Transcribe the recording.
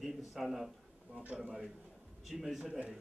साल आप वहाँ पर हमारे चीफ मिनिस्टर रहे।